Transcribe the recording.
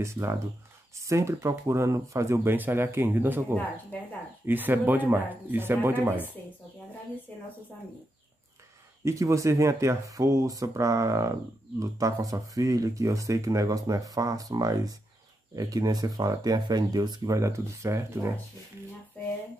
Desse lado, sempre procurando fazer o bem, se aliar quem, viu, Dona Socorro? Verdade, verdade. Isso é bom demais. Isso é bom demais. Só tenho a agradecer nossos amigos. E que você venha ter a força para lutar com a sua filha, que eu sei que o negócio não é fácil, mas é que nem você fala, tenha fé em Deus que vai dar tudo certo, né? Minha fé.